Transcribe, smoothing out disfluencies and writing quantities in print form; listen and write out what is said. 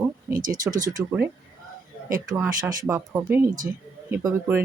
এই যে ছোট ছোট করে একটু আঁশ আঁশ ভাব হবে, এই যে এভাবে করে।